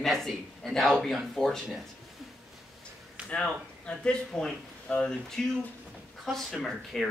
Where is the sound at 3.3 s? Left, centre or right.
Centre.